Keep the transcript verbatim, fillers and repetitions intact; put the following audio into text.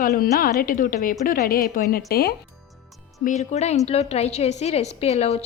ఉన్న అరటి దూట వేపుడు రెడీ అయిపోయినట్టే. మీరు కూడా ఇంట్లో ట్రై చేసి రెసిపీ ఎలా.